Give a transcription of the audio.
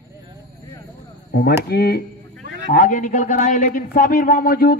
उमर की आगे निकल कर आए, लेकिन साबिर वहां मौजूद।